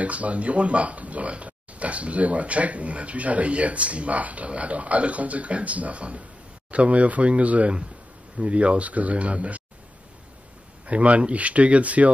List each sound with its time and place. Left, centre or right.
0.0 s speech: right
10.9 s speech: right